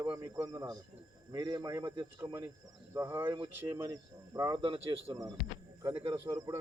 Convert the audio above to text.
మీకు వందనాలు. మీరే మహిమ తెచ్చుకోమని, సహాయము చేయమని ప్రార్థన చేస్తున్నాను. కనికర స్వరూపుడు.